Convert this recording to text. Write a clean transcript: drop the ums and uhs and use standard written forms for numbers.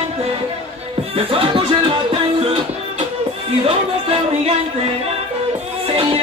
Me fait bouger la tête. ¿Y dónde está mi gente?